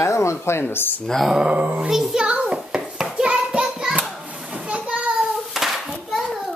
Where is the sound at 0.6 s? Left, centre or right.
Left.